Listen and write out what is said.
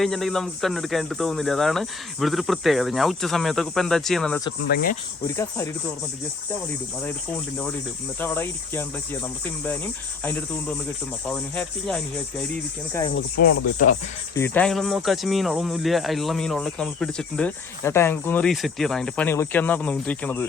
കഴിഞ്ഞിട്ടുണ്ടെങ്കിൽ നമുക്ക് കണ്ണെടുക്കാനായിട്ട് തോന്നില്ല. അതാണ് ഇവിടുത്തെ ഒരു പ്രത്യേകത. ഞാൻ ഉച്ച സമയത്തൊക്കെ ഇപ്പോൾ എന്താ ചെയ്യുന്നതെന്ന് വെച്ചിട്ടുണ്ടെങ്കിൽ ഒരു കസാര എടുത്ത് തുറന്നിട്ട് ജസ്റ്റ് അവിടെ ഇടും, അതായത് പോണ്ടിന്റെ അവിടെ ഇടും. എന്നിട്ട് അവിടെ ഇരിക്കാണ്ട് ചെയ്യാം. നമ്മുടെ സിംബാനും അതിന്റെ അടുത്ത് കൊണ്ടുവന്ന് കെട്ടും. അപ്പോൾ അവനും ഹാപ്പി, ഞാനും ഹാപ്പി. ആ രീതിക്കാണ് കാര്യങ്ങളൊക്കെ പോണത് കേട്ടോ. ഈ ടാങ്കിലൊന്നും നോക്കാച്ച മീനുകളൊന്നുമില്ല. അതിലുള്ള മീനുകളൊക്കെ നമ്മൾ പിടിച്ചിട്ടുണ്ട്. ആ ടാങ്കൊക്കെ ഒന്ന് റീസെറ്റ് ചെയ്യണം. അതിന്റെ പണികളൊക്കെയാണ് നടന്നുകൊണ്ടിരിക്കുന്നത്.